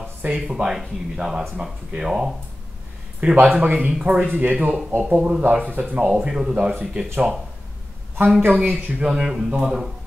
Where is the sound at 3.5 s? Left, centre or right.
Right.